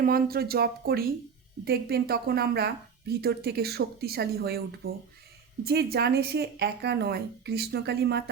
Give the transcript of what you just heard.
মন্ত্র জপ করি, দেখবেন তখন আমরা ভিতর থেকে শক্তিশালী হয়ে উঠব। যে জানে সে একা নয়, কৃষ্ণকালী মাতা।